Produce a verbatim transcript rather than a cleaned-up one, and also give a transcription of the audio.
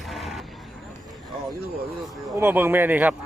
โอ้มาเบิ่งแม่นี่ครับ